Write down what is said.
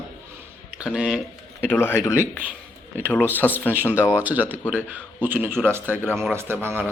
এখানে এটা হলো হাইড্রোলিক, এটা হলো সাসপেনশন দেওয়া আছে, যাতে করে উঁচু নিচু রাস্তায়, গ্রাম্য রাস্তায়, ভাঙা।